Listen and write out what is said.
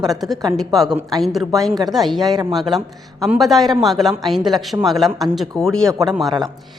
வரத்துக்கு கண்டிப்பாக ஆகும். 5 ரூபாய்ங்கிறது 5000 ஆகலாம், 50,000 ஆகலாம், 5 லட்சம் ஆகலாம், 5 கோடியாக கூட மாறலாம்.